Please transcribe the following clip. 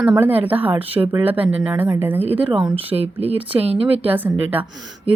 നമ്മൾ നേരത്തെ ഹാർട്ട് ഷേപ്പിലുള്ള പെൻഡന്റാണ് കണ്ടതെങ്കിൽ ഇത് റൗണ്ട് ഷേപ്പിൽ ഈ ഒരു ചെയിന് വ്യത്യാസമുണ്ട് കേട്ടോ. ഈ